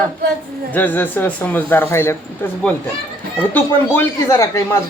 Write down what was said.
जसं समजदार व्हायला तसं बोलतात. अगं तू पण बोल की जरा काही माझं.